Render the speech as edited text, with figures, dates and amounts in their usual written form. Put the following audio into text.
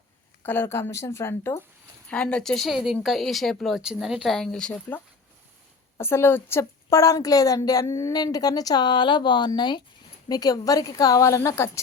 Colour combination front hand వచ్చేసి ఇది ఇంకా ఈ షేప్లో వచ్చిందండి, ట్రయాంగిల్ షేప్లో. అసలు చెప్పడానికి లేదండి, అన్నింటికన్నా చాలా బాగున్నాయి. మీకు ఎవ్వరికి కావాలన్నా ఖచ్చితంగా.